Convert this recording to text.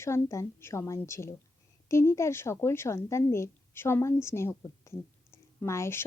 সন্তান সমান ছিল। তিনি তার সকল সন্তানদের সমান স্নেহ করতেন। মায়ের।